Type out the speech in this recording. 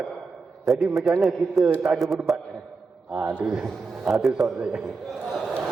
Jadi macam mana kita tak ada berdebat? Ha, tu soalan saya.